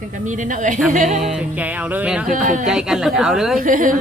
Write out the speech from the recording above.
ก็มีเด้อเนาะเอ้ย ก็แม่น ถึกใจเอาเลย แม่น เนาะ ຖືກໃຈກັນແລ້ວກໍເອົາເລີຍ.